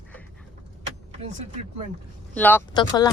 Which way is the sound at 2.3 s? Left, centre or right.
Centre.